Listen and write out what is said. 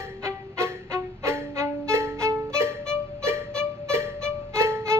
(no speech)